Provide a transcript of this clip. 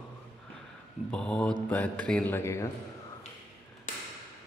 बहुत बेहतरीन लगेगा।